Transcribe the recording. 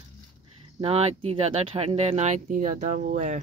ना इतनी ज़्यादा ठंड है, ना इतनी ज़्यादा वो है।